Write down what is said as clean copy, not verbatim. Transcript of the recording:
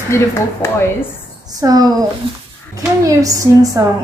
Beautiful voice. So, can you sing song?